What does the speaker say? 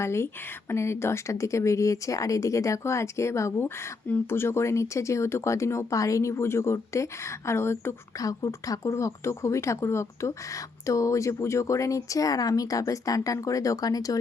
সকালেই, মানে 10টার দিকে বেরিয়েছে। আর এদিকে দেখো আজকে বাবু পুজো করে নিচ্ছে, যেহেতু কদিন ও পারেনি পুজো করতে, আর ও একটু ঠাকুর ঠাকুর ভক্ত, খুবই ঠাকুর ভক্ত। তো ওই যে পুজো করে নিচ্ছে, আর আমি তারপরে স্নান টান করে দোকানে চলে।